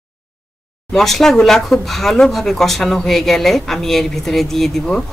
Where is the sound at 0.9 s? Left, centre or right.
Centre.